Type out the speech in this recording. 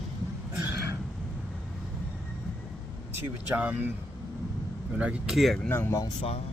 ที่ประจำเวลาเครียดๆก็นั่งมองฟ้า